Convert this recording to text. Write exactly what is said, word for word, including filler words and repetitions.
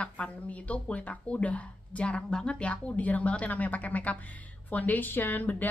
Pandemi itu kulit aku udah jarang banget ya, aku udah jarang banget yang namanya pakai makeup, foundation, bedak.